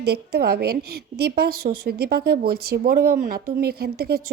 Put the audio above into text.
দেখতে পাবেন দীপার শ্বশুর দীপাকে বলছে, বড় বাবু না, তুমি এখান থেকে।